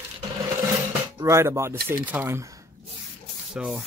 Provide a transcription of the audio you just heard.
Right about the same time. So.